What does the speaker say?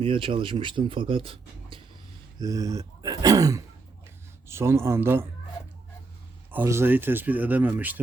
Çalışmıştım fakat son anda arızayı tespit edememiştim.